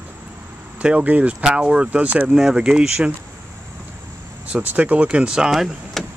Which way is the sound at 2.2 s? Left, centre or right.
Centre.